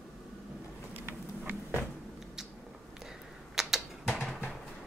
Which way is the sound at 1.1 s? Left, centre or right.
Right.